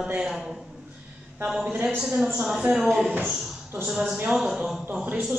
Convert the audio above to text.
Πατέρα μου. Θα μου επιτρέψετε να τους αναφέρω όλους. Τον Σεβασμιότατο, τον Χρήστο.